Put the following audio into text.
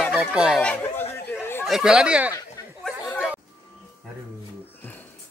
Apa-apa. Belani ya. Aduh.